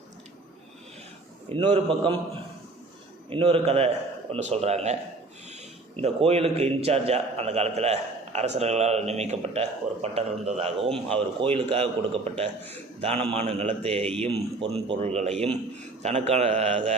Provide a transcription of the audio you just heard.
இன்னொரு பக்கம் இன்னொரு கதை ஒன்று சொல்கிறாங்க. இந்த கோயிலுக்கு இன்சார்ஜாக அந்த காலத்தில் அரசர்களால் நியமிக்கப்பட்ட ஒரு பட்டர் இருந்ததாகவும், அவர் கோயிலுக்காக கொடுக்கப்பட்ட தானமான நிலத்தையும் பொன் பொருள்களையும் தனக்காக.